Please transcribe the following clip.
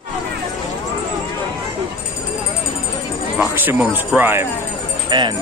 Maximus Prime and